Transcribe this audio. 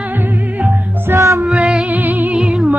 Some rain.